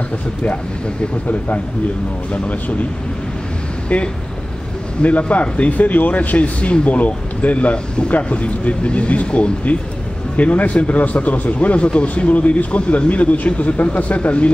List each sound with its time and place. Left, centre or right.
3.9 s a man's voice: left
12.3 s speech: left